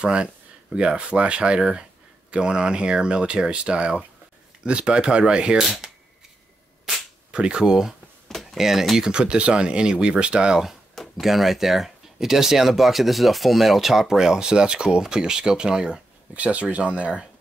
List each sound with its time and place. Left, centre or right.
0.0 s speech: right
7.2 s speech: right
8.3 s a sound: centre
8.5 s speech: centre
8.9 s speech: centre
11.1 s speech: centre
16.3 s speech: right